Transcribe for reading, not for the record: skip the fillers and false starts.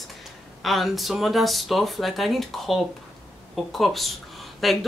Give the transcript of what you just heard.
And some other stuff. Like I need cup or cups, like.